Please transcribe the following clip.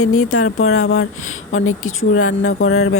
নিই, তারপর আবার অনেক কিছু রান্না করার।